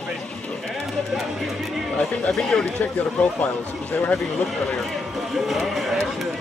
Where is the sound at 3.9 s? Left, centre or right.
Centre.